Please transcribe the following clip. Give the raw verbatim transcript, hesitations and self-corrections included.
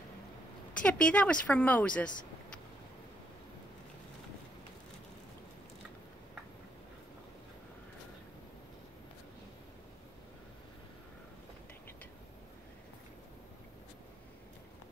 Tippy, that was from Moses. Dang it.